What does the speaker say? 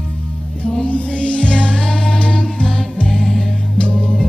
ธงสยามฮาร์ดแวร์โบ